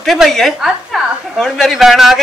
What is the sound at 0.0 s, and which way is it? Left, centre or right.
A man's voice, centre.